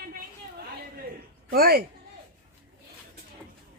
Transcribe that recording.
ఓయ్.